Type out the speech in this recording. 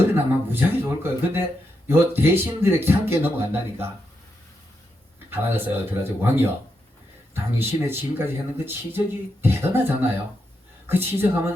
머리는 아마 무지하게 좋을 거예요. 근데 요 대신들의 향기에 넘어간다니까. 하나가 써 들어가지고 왕이여, 당신의 지금까지 했는 그 치적이 대단하잖아요. 그 치적하면.